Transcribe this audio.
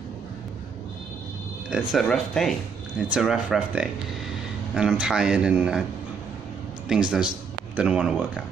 It's a rough day. It's a rough, rough day. And I'm tired and things just didn't want to work out.